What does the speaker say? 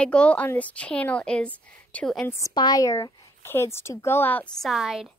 My goal on this channel is to inspire kids to go outside.